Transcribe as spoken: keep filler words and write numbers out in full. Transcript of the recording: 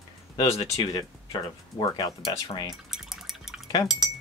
Those are the two that sort of work out the best for me. Okay.